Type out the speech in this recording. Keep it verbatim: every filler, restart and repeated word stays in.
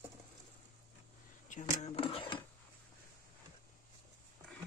Ciemna bądź.